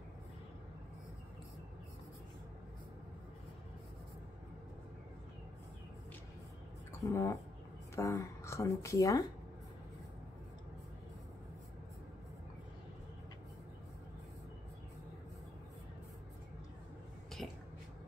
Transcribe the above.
כמו בחנוכיה. Okay.